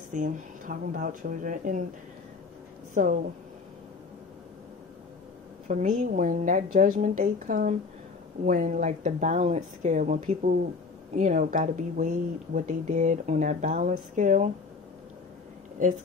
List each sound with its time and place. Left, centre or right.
0.1 s speech: right
2.9 s speech: right
5.7 s speech: right